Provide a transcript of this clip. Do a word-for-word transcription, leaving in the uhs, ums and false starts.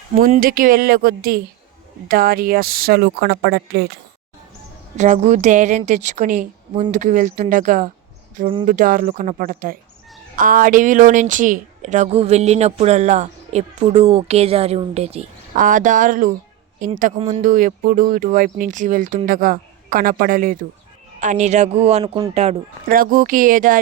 ముందుకు వెళ్ళే కొద్దీ దారి అస్సలు కనపడట్లేదు. రఘు ధైర్యం తెచ్చుకొని ముందుకు వెళ్తుండగా రెండు దారులు కనపడతాయి. ఆ అడవిలో నుంచి రఘు వెళ్ళినప్పుడల్లా ఎప్పుడూ ఒకే దారి ఉండేది. ఆ దారులు ఇంతకుముందు ఎప్పుడూ ఇటువైపు నుంచి వెళ్తుండగా కనపడలేదు అని రఘు అనుకుంటాడు. రఘుకి ఏ దారి.